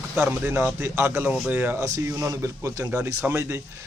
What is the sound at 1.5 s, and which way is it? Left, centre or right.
Speech, right.